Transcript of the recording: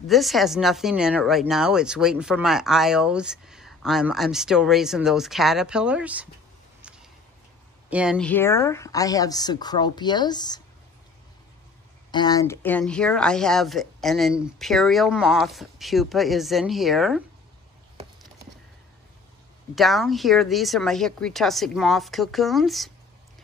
This has nothing in it right now. It's waiting for my IOs. I'm still raising those caterpillars. In here, I have Cecropias. And in here, I have an imperial moth pupa is in here. Down here, these are my hickory tussock moth cocoons.